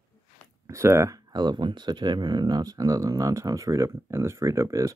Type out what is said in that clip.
So, hello everyone, so today I'm going to announce another non-times redub, and this redub is.